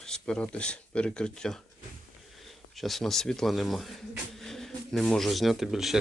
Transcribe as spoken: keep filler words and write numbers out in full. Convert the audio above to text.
Спиратись перекриття. Зараз у нас світла нема. Не можу зняти більше.